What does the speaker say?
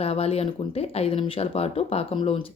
రావాలి అనుకుంటే 5 నిమిషాల పాటు పాకంలో ఉంచి.